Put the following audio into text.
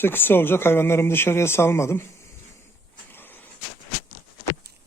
Kısa olacak. Hayvanlarımı dışarıya salmadım.